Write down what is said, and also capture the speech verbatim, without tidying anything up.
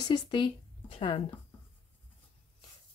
This is the plan.